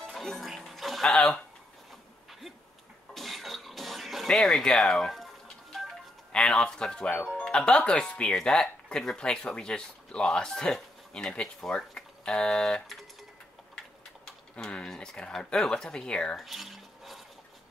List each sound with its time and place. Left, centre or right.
0.1 s music: centre
3.2 s throat clearing: centre
4.3 s a sound: centre
6.3 s speech: centre
14.8 s speech: centre
16.3 s dishes: centre